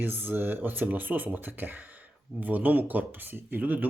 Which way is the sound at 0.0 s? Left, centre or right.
Right.